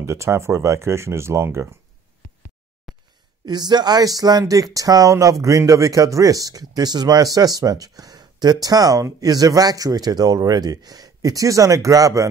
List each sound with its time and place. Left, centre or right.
0.0 s speech: right
2.9 s a sound: centre
3.4 s speech: right